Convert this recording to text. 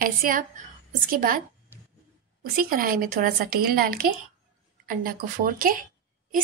ऐसे आप उसके बाद उसी कढ़ाई में थोड़ा सा तेल डाल के अंडा को फोड़ के इस।